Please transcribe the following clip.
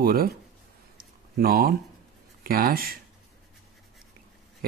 ஒரு நான் கேஷ்.